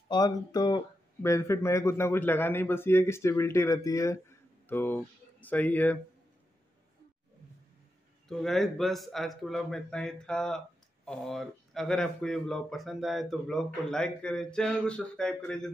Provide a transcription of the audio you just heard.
और तो बेनिफिट मेरे को उतना कुछ लगा नहीं, बस ये है कि स्टेबिलिटी रहती है तो सही है। तो गाइस बस आज के ब्लॉग में इतना ही था, और अगर आपको ये ब्लॉग पसंद आए तो ब्लॉग को लाइक करें, चैनल को सब्सक्राइब करें।